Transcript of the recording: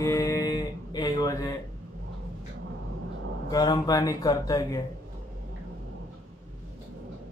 1 बजे गरम पानी करते गए।